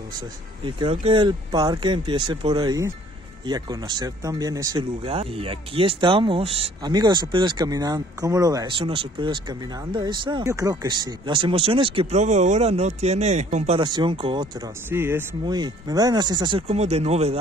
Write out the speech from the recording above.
Cosas. Y creo que el parque empiece por ahí y a conocer también ese lugar. Y aquí estamos. Amigos de Sorpresas Caminando. ¿Cómo lo ves? ¿Es una sorpresas caminando esa? Yo creo que sí. Las emociones que pruebo ahora no tiene comparación con otras. Sí, es muy... Me da una sensación como de novedad.